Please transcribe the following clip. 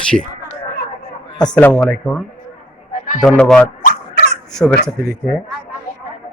আসসালামু আলাইকুম। ধন্যবাদ শুভেচ্ছা টিভিকে।